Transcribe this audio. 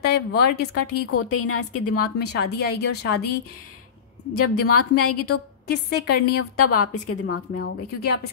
है वर्क इसका ठीक होते ही ना इसके दिमाग में शादी आएगी, और शादी जब दिमाग में आएगी तो किससे करनी है तब आप इसके दिमाग में आओगे, क्योंकि आप।